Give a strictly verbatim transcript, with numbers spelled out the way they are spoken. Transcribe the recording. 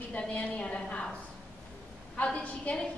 Be the nanny at a house. How did she get it?